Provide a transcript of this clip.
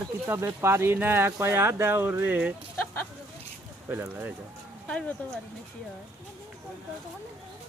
কি তবে পারি না কয়া দাও রে। কইলা। আমি তো পারি না, কি হয়।